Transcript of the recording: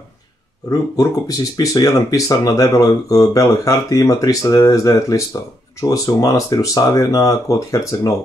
Rukopis je ispisao jedan pisar na debeloj beloj hartiji, ima 399 listova. Čuva se u manastiru Savina kod Herceg Novog.